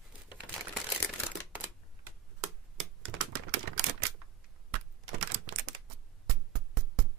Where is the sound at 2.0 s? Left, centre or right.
Right.